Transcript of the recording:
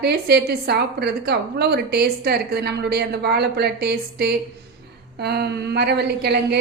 அப்படியே சேர்த்து சாப்பிட்றதுக்கு அவ்வளோ ஒரு டேஸ்ட்டாக இருக்குது. நம்மளுடைய அந்த வாழைப்பழ டேஸ்ட்டு, மரவள்ளி கிழங்கு.